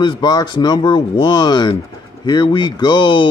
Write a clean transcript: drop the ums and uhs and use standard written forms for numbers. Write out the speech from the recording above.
Box number 1. Here we go.